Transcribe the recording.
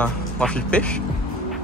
Loja de peixe.